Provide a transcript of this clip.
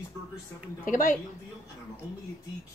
Take a bite.